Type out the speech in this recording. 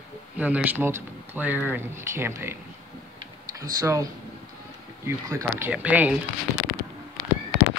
And then there's multiplayer and campaign. So you click on campaign.